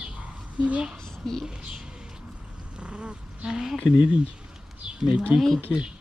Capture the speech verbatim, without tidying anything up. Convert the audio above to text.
Yes, yes. Kneading. Making Right. cookie.